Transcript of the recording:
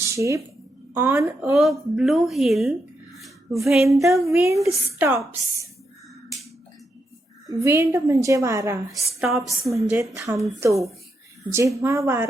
Ship on a blue hill when the wind stops. Wind म्हणजे वारा, stops म्हणजे थांबतो. जेव्हा वारा.